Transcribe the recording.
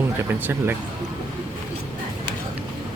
จะเป็นเส้นเล็ก